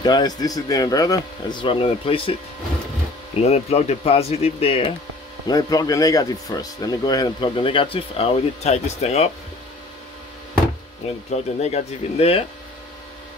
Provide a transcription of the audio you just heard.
Guys, this is the inverter. This is where I'm going to place it. I'm going to plug the positive there. I'm going to plug the negative first. Let me go ahead and plug the negative. I already tied this thing up. I'm going to plug the negative in there.